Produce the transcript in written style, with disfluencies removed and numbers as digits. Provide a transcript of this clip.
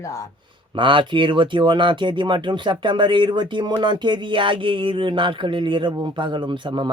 March 21ஆம் தேதி மற்றும் செப்டம்பர் 23ஆம் தேதி ஆகிய இரு நாட்களில் இரவும் பகலும் சமமாக.